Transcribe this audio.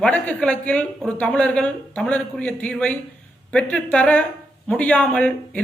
வடக்கு கிழக்கில் ஒரு தமிழர்கள் தமிழருக்குரிய தீர்வை பெற்றுத்தர முடியாமல்.